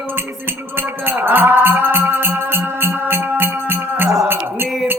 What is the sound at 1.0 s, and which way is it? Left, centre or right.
Music, right.